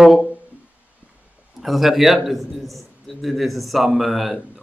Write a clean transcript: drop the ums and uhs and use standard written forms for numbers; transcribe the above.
As I said here, this is some.